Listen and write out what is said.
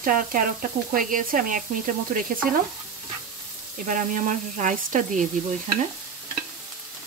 আর ক্যারটটা cook হয়ে গিয়েছে, আমি 1 মিনিটের মতো রেখেছিলাম। এবার আমি আমার রাইসটা দিয়ে দিব এখানে।